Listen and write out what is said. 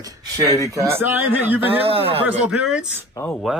Shady cat. Sign here. You've been here before, personal appearance? Oh, wow.